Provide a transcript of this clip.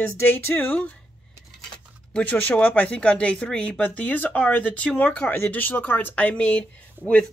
Is day 2, which will show up, I think, on day 3. But these are the two more cards, the additional cards I made with